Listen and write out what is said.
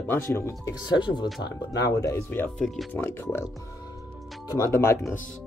Machina was exceptional for the time, but nowadays we have figures like, well, Commander Magnus.